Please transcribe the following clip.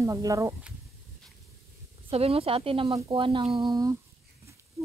Maglaro. Sabihin mo sa ate na magkuha ng.